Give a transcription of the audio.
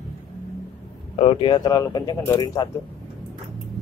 Kalau dia terlalu kencang, kendorin satu.